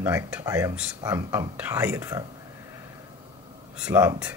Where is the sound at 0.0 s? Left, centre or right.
Centre.